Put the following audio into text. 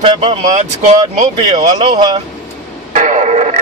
Pepper Mod Squad Mobile. Aloha.